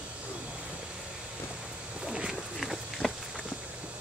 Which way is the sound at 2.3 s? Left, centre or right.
Centre.